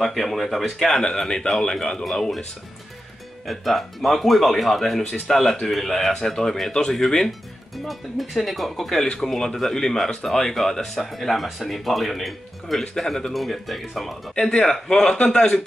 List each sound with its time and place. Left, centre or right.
0.0 s speech: centre
3.4 s speech: centre
6.7 s speech: centre
7.0 s speech: centre
14.4 s speech: centre